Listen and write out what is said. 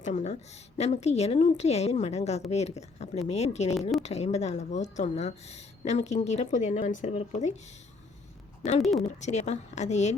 பார்த்தோம்னா நமக்கு 705 மடங்காகவே இருக்குது. அப்படி மேல் கீழே 750ஆல் வகுத்தோம்னா நமக்கு இங்கே வரப்போது என்ன ஆன்சர் வரப்போது? 4 1. சரியாப்பா? அதை.